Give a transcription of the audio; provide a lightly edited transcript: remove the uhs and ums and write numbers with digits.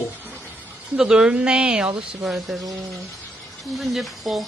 진짜 넓네, 아저씨 말대로. 완전 예뻐.